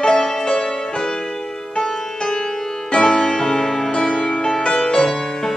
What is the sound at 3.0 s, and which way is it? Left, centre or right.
Music, left.